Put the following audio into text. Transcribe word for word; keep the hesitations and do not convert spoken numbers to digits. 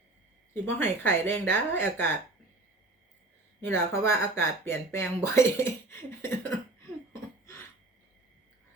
สิบ่ให้ไข่แรงได้อากาศ นี่แหละเขาว่าอากาศเปลี่ยนแปลงบ่อย